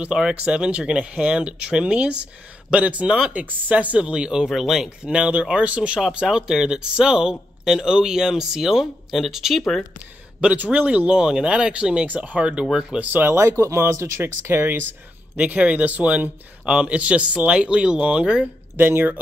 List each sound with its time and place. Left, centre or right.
0.0 s speech: centre
5.0 s speech: centre
10.4 s speech: right
13.0 s speech: right
13.3 s speech: right
14.2 s speech: right
15.3 s speech: right
18.8 s speech: right